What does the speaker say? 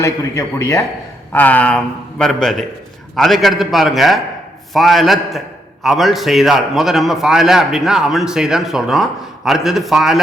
குறிக்கக்கூடிய வர்பு அது. அதுக்கடுத்து பாருங்கள், ஃபாலத் அவள் செய்தாள். நம்ம ஃபால அப்படின்னா அவன் செய்தான்னு சொல்கிறோம். அடுத்தது ஃபால.